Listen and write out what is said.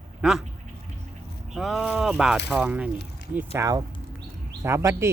เนาะ โอ้บ่าวทองนะนี่ นี่สาว สาวบัดดี้